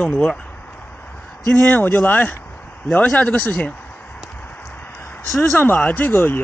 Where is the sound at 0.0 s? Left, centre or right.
Left.